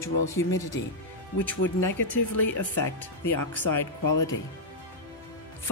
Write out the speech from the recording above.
Humidity, which would negatively affect the oxide quality.